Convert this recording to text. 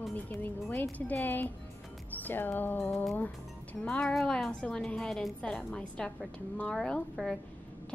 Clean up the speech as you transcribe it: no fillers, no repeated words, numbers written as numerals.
We'll be giving away today. So tomorrow I also went ahead and set up my stuff for tomorrow for